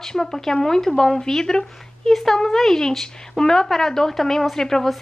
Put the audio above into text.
Porque é muito bom o vidro. E estamos aí, gente. O meu aparador também mostrei pra vocês.